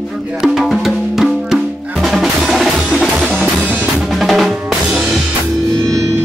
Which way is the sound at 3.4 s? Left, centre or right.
Centre.